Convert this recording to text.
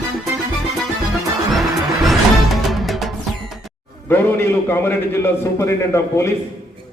గౌరవనీయులు కామారెడ్డి జిల్లా superintendent of police.